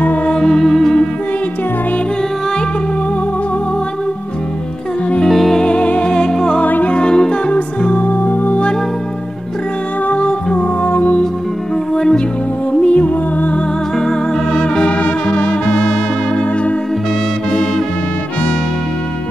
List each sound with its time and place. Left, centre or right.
0.3 s music: centre
5.3 s music: centre
5.6 s music: left
6.6 s music: left
6.9 s music: left
8.1 s music: left
10.0 s music: left
11.9 s music: centre
12.8 s music: left
13.9 s music: centre
14.8 s music: left